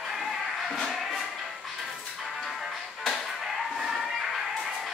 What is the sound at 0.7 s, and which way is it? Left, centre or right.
Music, centre.